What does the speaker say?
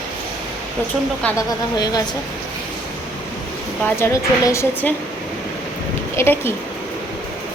প্রচণ্ড কাদা কাদা হয়ে গেছে। বাজারও চলে এসেছে। এটা কি?